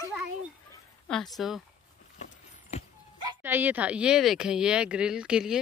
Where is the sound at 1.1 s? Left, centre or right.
Centre.